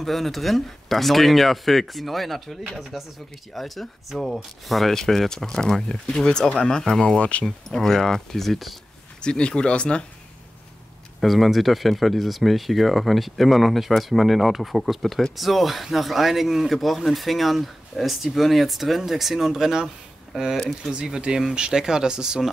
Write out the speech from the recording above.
Birne drin. Das ging ja fix. Die neue natürlich, also das ist wirklich die alte. So. Warte, ich will jetzt auch einmal hier. Du willst auch einmal? Einmal watchen. Okay. Oh ja, die sieht... Sieht nicht gut aus, ne? Also man sieht auf jeden Fall dieses Milchige, auch wenn ich immer noch nicht weiß, wie man den Autofokus betritt. So, nach einigen gebrochenen Fingern ist die Birne jetzt drin, der Xenonbrenner, inklusive dem Stecker. Das ist so ein